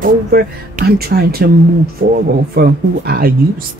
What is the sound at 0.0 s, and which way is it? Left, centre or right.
Speech, right.